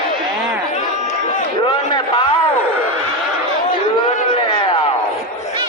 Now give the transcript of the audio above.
ยืนแม่เป้า ยืนแล้ว